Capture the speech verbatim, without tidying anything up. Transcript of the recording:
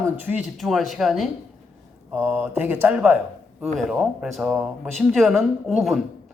주의 집중할 시간이 어, 되게 짧아요. 의외로. 그래서 뭐 심지어는 오 분.